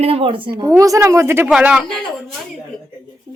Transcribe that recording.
பூசணம் பூத்துட்டு பழம்.